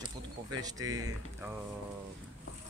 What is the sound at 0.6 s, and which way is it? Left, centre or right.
Speech, centre.